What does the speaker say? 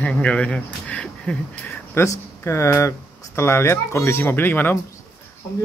Enggak ya. Terus setelah lihat kondisi mobilnya gimana, Om?